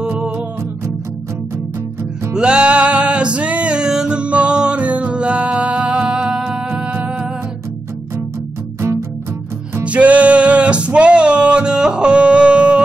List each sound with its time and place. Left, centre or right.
2.3 s music: centre
6.7 s humming: right
9.8 s a sound: centre